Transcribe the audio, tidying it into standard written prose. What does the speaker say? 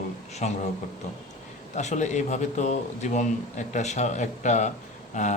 সংগ্রহ করত। আসলে এইভাবে তো জীবন একটা।